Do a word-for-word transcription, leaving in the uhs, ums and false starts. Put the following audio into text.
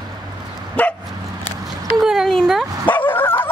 Góra Linda.